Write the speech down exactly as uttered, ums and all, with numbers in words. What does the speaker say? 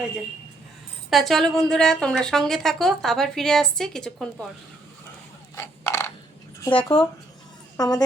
তা চলো বন্ধুরা, তোমরা সঙ্গে থাকো, আবার ফিরে আসছি কিছুক্ষণ পর। দেখো আমাদের।